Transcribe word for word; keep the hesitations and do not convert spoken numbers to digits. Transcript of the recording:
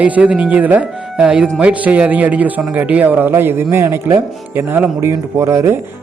தயவுசெய்து நீங்கள் இதில் இதுக்கு முயற்சி செய்யாதீங்க அப்படின்னு சொல்லி சொன்னங்காட்டி அவர் அதெல்லாம் எதுவுமே நினைக்கல, என்னால் முடியும்னு போகிறாரு.